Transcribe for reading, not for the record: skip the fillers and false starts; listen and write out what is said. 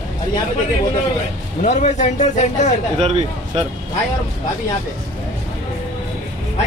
और यहाँ पे देखिए बहुत। मुनव्वर भाई, सेंटर सेंटर। इधर भी सर। भाई और भाभी यहाँ पे।